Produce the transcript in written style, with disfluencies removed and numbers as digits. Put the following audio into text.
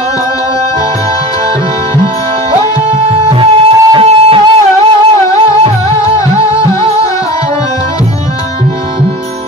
(no speech)